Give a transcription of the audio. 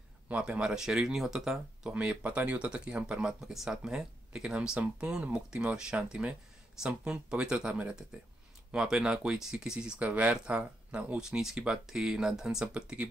वहाँ पे हमारा शरीर नहीं होता था, तो हमें ये पता नहीं होता था कि हम परमात्मा के साथ में हैं, लेकिन हम संपूर्ण मुक्ति में और शांति में, संपूर्ण पवित्रता में रहते थे। वहाँ पे ना कोई किसी चीज़ का वैर था, ना ऊंच नीच की बात थी, ना धन संपत्ति की।